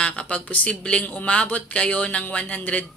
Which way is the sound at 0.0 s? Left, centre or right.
Left.